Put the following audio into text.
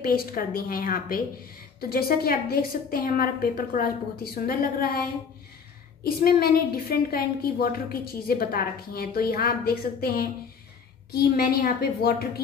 Paste कर दी हैं यहाँ पे। तो जैसा कि आप देख सकते हैं हमारा पेपर कोलाज बहुत ही सुंदर लग रहा है। इसमें मैंने डिफरेंट काइंड की वाटर की चीज़ें बता रखी हैं। तो यहाँ आप देख सकते हैं कि मैंने यहाँ पे वाटर की